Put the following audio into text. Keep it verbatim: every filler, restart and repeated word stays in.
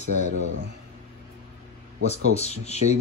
At uh, West Coast Shaving.